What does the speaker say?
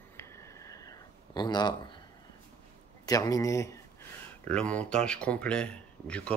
On a terminé le montage complet du coffre.